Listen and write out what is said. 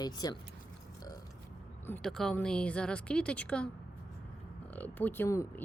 Така в неї зараз квіточка. Потім.